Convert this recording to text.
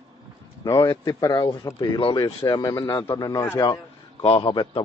No etsipä rauhassa piilolinssejä, me mennään tonne noin siellä kahvetta.